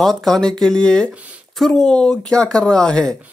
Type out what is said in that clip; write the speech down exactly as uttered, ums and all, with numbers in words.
भात खाने के लिए। फिर वो क्या कर रहा है?